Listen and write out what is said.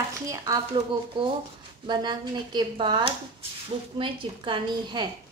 राखी आप लोगों को बनाने के बाद बुक में चिपकानी है।